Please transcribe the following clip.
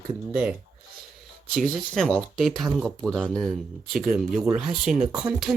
근데 지금 시스템 업데이트 하는 것보다는 지금 요걸 할 수 있는 컨텐츠.